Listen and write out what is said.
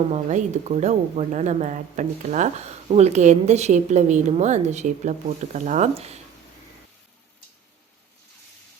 மாவை இது கூட ஒவ்வொன்றா நம்ம ஆட் பண்ணிக்கலாம். உங்களுக்கு எந்த ஷேப்பில் வேணுமோ அந்த ஷேப்பில் போட்டுக்கலாம்.